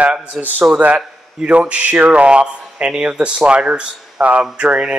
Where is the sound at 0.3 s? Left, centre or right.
Centre.